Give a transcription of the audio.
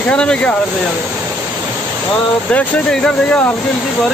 दिखाने में क्या हर्ज है यार। और देख सकते इधर देखिए हल्की हल्की बारिश।